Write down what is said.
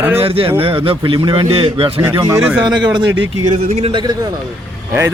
ഞാൻ വിചാരിച്ചേ എന്താ ഫിലിമിന് വേണ്ടി വേഷം കെട്ടി വന്നാണ്. കീറിയ സാധനമൊക്കെ ഇവിടെ നിന്ന് ഇടി കീറിയ ഇതിങ്ങനെ ഉണ്ടാക്കിയെടുക്കണോ അത്?